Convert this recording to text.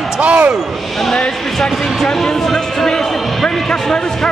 Toe. And there's the tag team champions. Looks to be Remy Casanova's.